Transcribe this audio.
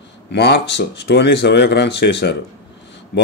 Marcus Stoinis 21 runs చేశారు.